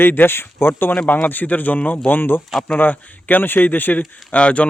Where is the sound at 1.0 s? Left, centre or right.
Left.